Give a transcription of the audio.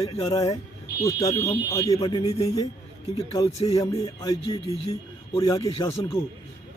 जा रहा है, उस टारगेट को हम आगे बढ़ने नहीं देंगे, क्योंकि कल से ही हमने आईजी, डीजी और यहाँ के शासन को।